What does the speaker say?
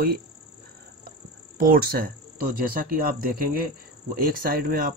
Ports है। तो जैसा कि आप देखेंगे वो एक साइड में आप।